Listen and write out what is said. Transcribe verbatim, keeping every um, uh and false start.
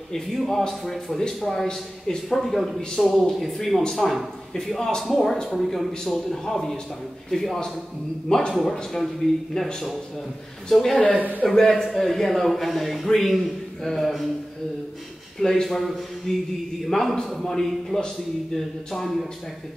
If you ask for it for this price, it's probably going to be sold in three months' time. If you ask more, it's probably going to be sold in a half year's time. If you ask much more, it's going to be never sold. Um, so we had a, a red, a yellow and a green um, uh, place where the, the, the amount of money plus the, the, the time you expected.